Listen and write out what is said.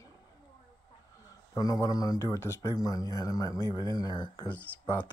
Don't know what I'm going to do with this big one yet. I might leave it in there because it's about